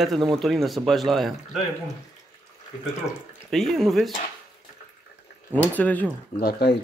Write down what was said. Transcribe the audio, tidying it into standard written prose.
De motorină să bagi la aia. Da, e bun. E petrol. Păi e, nu vezi? Nu înțeleg eu. Dacă ai.